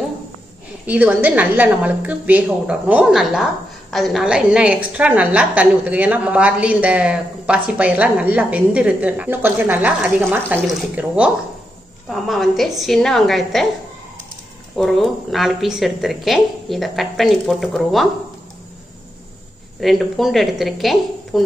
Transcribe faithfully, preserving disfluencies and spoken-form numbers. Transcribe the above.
இது வந்து நல்லா நம்மளுக்கு வேக விடணும் நல்லா. அதனால இன்னும் எக்ஸ்ட்ரா நல்லா தண்ணி ஊற்றுங்க. ஏன்னா பார்லி இந்த பாசிப்பயிரெலாம் நல்லா வெந்துருது. இன்னும் கொஞ்சம் நல்லா அதிகமாக தண்ணி ஊற்றிக்கிடுவோம். இப்போ அம்மா வந்து சின்ன வெங்காயத்தை ஒரு நாலு பீஸ் எடுத்திருக்கேன். இதை கட் பண்ணி போட்டுக்கிடுவோம். ரெண்டு பூண்டு எடுத்திருக்கேன். பூண்டு.